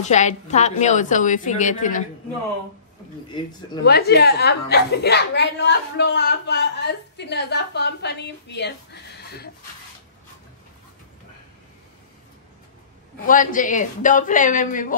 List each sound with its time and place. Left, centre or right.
0.0 s a woman's voice: centre
3.8 s a woman's voice: left
13.3 s a woman's voice: left